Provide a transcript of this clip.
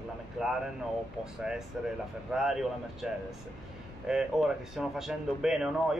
La McLaren o possa essere la Ferrari o la Mercedes. Ora che stiano facendo bene o no,